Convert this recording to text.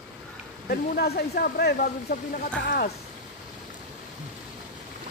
Yan muna sa isa, pre, bago sa pinakataas.